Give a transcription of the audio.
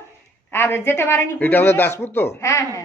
আর যেতে পারেনি। এটা আমাদের দাসপুর তো? হ্যাঁ হ্যাঁ।